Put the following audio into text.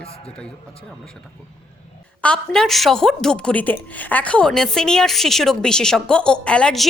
যেটাই আছে আমরা সেটা করব। আপনার শহর ধূপগুড়িতে এখন সিনিয়র শিশুরোগ বিশেষজ্ঞ ও অ্যালার্জি।